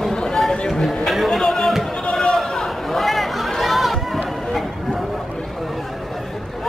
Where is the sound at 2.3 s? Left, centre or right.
Centre.